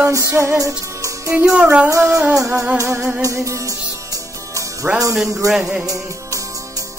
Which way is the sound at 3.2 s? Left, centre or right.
Right.